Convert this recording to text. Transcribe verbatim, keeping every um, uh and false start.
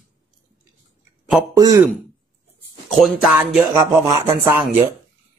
พ่อปื้ม คนจานเยอะครับเพราะพระท่านสร้างเยอะ